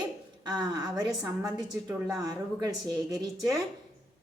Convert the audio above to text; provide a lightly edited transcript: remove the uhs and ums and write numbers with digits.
അവരെ സംബന്ധിച്ചിട്ടുള്ള അറിവുകൾ ശേഖരിച്ച്.